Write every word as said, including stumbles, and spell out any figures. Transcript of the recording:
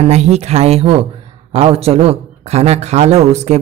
नहीं खाए हो, आओ चलो खाना खा लो। उसके।